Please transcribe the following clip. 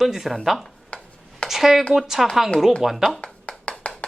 어떤 짓을 한다? 최고차항으로 뭐 한다?